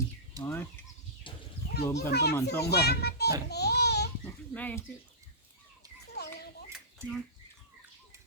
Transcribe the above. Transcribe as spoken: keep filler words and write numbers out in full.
น้อย รวมกันประมาณสองร้อย แม่ยังชื่อ